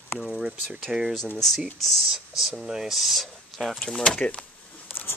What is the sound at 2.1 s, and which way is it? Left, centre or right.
Speech, centre.